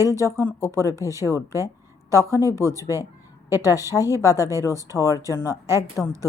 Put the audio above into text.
তেল যখন উপরে ভেসে উঠবে তখনই বুঝবে এটা শাহি বাদামি রোস্ট হওয়ার জন্য একদম।